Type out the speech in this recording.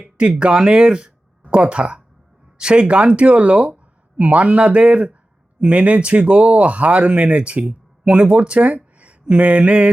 একটি গানের কথা। সেই গানটি হলো মান্নাদের মেনেছি গো হার মেনেছি। মনে পড়ছে? মেনে।